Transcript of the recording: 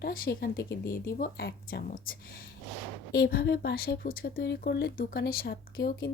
সেখান থেকে দিয়ে দিব 1 চামচ। এভাবে বাসায় ফুচকা তৈরি করলে দোকানের স্বাদকেও কিন্তু।